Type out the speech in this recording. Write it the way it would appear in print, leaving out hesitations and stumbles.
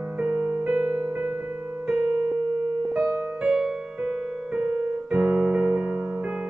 (no speech)